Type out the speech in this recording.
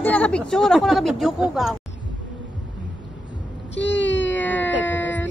Hindi naka-picture. Ako naka-video ko. Cheers!